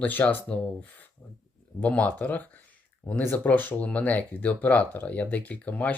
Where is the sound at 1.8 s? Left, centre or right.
Centre.